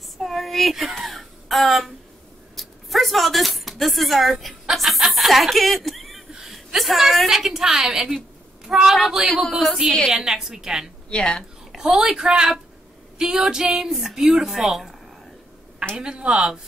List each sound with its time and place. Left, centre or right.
0.2 s a sound: centre
4.7 s a woman's voice: centre
11.1 s speech: centre
11.7 s a woman's voice: centre
16.0 s a woman's voice: centre